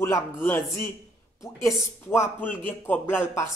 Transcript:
Pou l ap grandi, pou espwa pou l gen kòb la l pa.